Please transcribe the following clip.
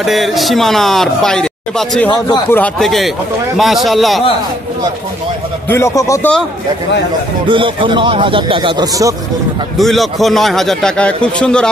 হাটের সীমানার বাইরে পাচ্ছি হযরতপুর হাট থেকে। মাশাআল্লাহ, 2 লক্ষ কত? 2,09,000 টাকা। দর্শক, 2,09,000 টাকায় খুব সুন্দর।